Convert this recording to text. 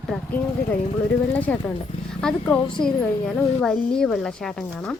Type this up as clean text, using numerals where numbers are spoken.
Trekking ഒക്കെ കഴിയുമ്പോൾ ഒരു വെള്ളച്ചാട്ടമുണ്ട്. അത് ക്രോസ് ചെയ്ത് കഴിഞ്ഞാൽ ഒരു വലിയ വെള്ളച്ചാട്ടം കാണാം.